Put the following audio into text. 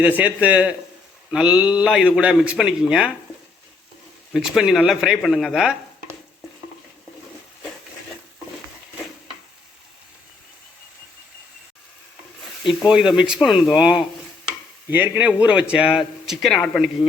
இதை சேர்த்து நல்லா இது கூட மிக்ஸ் பண்ணிக்கிங்க. மிக்ஸ் பண்ணி நல்லா ஃப்ரை பண்ணுங்க அதை. இப்போது இதை மிக்ஸ் பண்ணதும் ஏற்கனவே ஊற வச்ச சிக்கனை ஆட் பண்ணிக்கிங்க.